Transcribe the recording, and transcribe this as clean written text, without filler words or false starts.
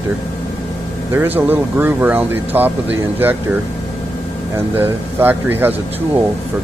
There is a little groove around the top of the injector, and the factory has a tool for